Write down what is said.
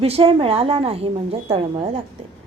विषय मिळाला नाही म्हणजे तळमळ लागते.